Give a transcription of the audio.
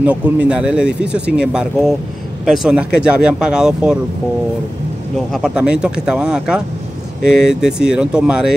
No culminar el edificio. Sin embargo, personas que ya habían pagado por los apartamentos que estaban acá, decidieron tomar.